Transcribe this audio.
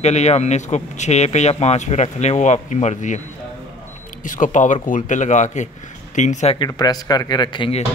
के लिए हमने इसको 6 पे या 5 पे रख लें, वो आपकी मर्ज़ी है। इसको पावर कूल पे लगा के 3 सेकंड प्रेस करके रखेंगे।